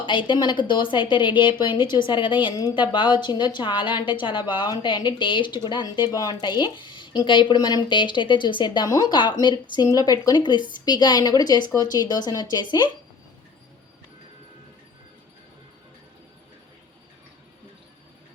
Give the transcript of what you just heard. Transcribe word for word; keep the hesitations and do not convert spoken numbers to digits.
అయితే మనకు దోశ అయితే రెడీ అయిపోయింది. చూసారు కదా ఎంత బాగా వచ్చిందో, చాలా అంటే చాలా బాగుంటాయండి. టేస్ట్ కూడా అంతే బాగుంటాయి. ఇంకా ఇప్పుడు మనం టేస్ట్ అయితే చూసేద్దాము. కా మీరు సిమ్లో పెట్టుకొని క్రిస్పీగా అయినా కూడా చేసుకోవచ్చు ఈ దోశను వచ్చేసి.